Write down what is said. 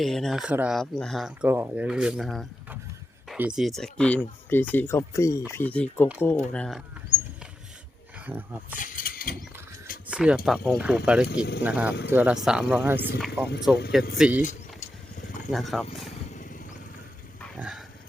นะครับนะฮะก็อย่าลืมนะฮะ PT สกิน PT Coffee PT โกโก้นะฮะ นะครับ เสื้อปักองค์ปู่ปาริกิตนะครับตัวละ350พร้อมส่ง7สี นะครับ